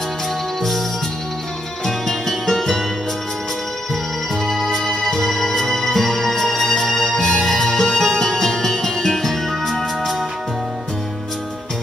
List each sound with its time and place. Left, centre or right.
1.9 s music: centre
4.5 s music: centre